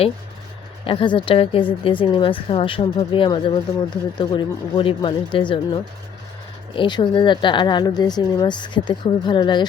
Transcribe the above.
1000 টাকা কেজি দিয়ে চিংড়ি মাছ খাওয়া সম্ভবই আমাদের মতো মধ্যবিত্ত গরিব গরিব মানুষদের জন্য। এই সজনে ডাঁটা আর আলু দিয়ে চিংড়ি মাছ খেতে খুবই ভালো লাগে।